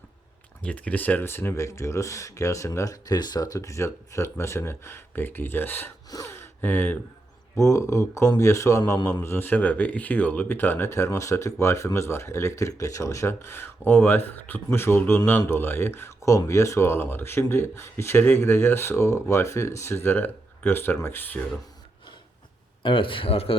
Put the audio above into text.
Yetkili servisini bekliyoruz. Gelsinler, tesisatı düzeltmesini bekleyeceğiz. Bu kombiye su almamamızın sebebi iki yollu bir tane termostatik valfimiz var. Elektrikle çalışan. O valf tutmuş olduğundan dolayı kombiye su alamadık. Şimdi içeriye gideceğiz. O valfi sizlere göstermek istiyorum. Evet arkadaşlar.